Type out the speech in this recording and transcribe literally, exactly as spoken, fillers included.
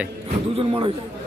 দুজন মারা যায়।